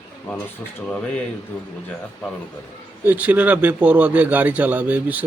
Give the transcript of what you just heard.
মানুষ সুষ্ঠুভাবেই এই ঈদ উল জোহার পালন করে। এই ছেলেরা বেপরোয়া দিয়ে গাড়ি চালাবে, এই বিষয়ে।